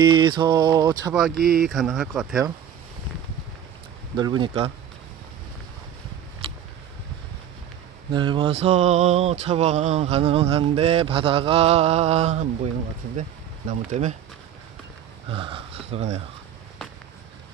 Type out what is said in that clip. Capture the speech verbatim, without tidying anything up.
여기서 차박이 가능할 것 같아요. 넓으니까. 넓어서 차박 가능한데 바다가 안 보이는 것 같은데, 나무 때문에. 아, 그러네요.